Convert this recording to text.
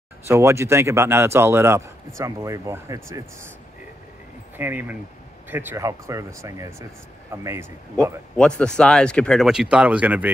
So what'd you think about now that's all lit up? It's unbelievable. You can't even picture how clear this thing is. It's amazing. Love it. What's the size compared to what you thought it was going to be?